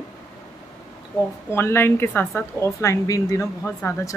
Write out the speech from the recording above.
Online के साथ साथ ऑफलाइन भी इन दिनों बहुत ज़्यादा चल।